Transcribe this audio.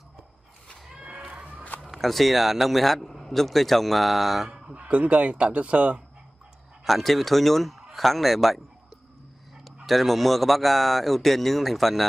Canxi là nâng pH, giúp cây trồng cứng cây, tạo chất xơ, hạn chế bị thối nhũn, kháng để bệnh. Cho nên mùa mưa các bác ưu tiên những thành phần.